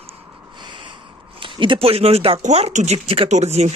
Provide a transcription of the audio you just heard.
E depois nós dá quarto de 14.